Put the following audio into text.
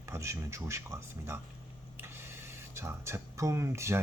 봐주시면 좋으실 것 같습니다. 자, 제품 디자인.